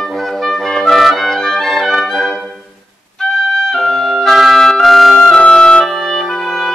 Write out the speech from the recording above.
(no speech)